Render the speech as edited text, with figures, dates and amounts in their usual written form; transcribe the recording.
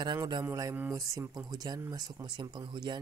Sekarang udah mulai musim penghujan, masuk musim penghujan.